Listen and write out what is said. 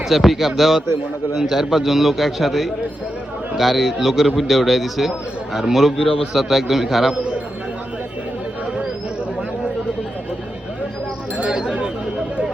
আচ্ছা, pick up দেওয়াতে মনে করেন 4-5 জন লোক একসাথেই গাড়ি লোকের উপর দিয়ে উঠাই দিছে। আর মুরব্বীর অবস্থা তো একদমই খারাপ।